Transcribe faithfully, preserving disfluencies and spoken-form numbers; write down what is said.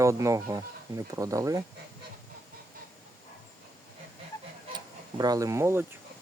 Одного не продали. Брали молодь.